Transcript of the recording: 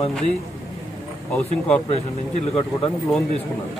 మంది housing corporation నుంచి ఇల్లు కట్టుకోవడానికి లోన్ తీసుకున్నారు.